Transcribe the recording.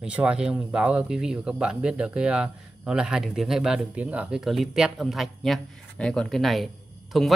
Mình soi cho mình báo cho quý vị và các bạn biết được cái nó là hai đường tiếng hay ba đường tiếng ở cái clip test âm thanh nhé. Đấy, còn cái này thông.